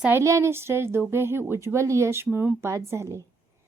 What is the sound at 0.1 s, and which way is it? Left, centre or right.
A woman's voice, right.